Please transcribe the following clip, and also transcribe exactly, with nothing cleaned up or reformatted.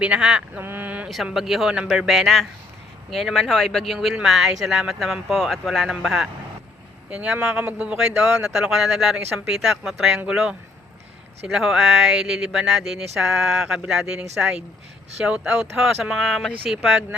Binaha nung isang bagyo ho ng Verbena. Ngayon naman ho ay bagyong Wilma, ay salamat naman po at wala nang baha. Yan nga mga kamagbubukid, oh, natalo ka na nila ng isang pitak na triangulo. Sila ho ay liliban na din sa kabila din ng side. Shout out ho sa mga masisipag na.